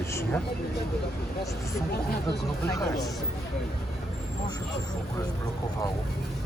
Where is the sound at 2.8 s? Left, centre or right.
Centre.